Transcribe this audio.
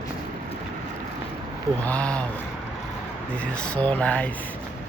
Wow, this is so nice.